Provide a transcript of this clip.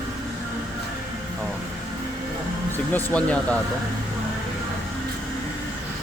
Oh. Cygnus 1 yata to.